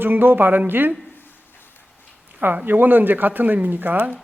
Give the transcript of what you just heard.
중도 바른 길. 요거는 이제 같은 의미니까.